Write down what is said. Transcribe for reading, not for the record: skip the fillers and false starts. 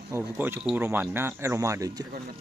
Oh, buka cukup romana, roma dâjâ.